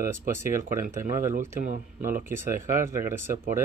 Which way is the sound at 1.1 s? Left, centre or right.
Right.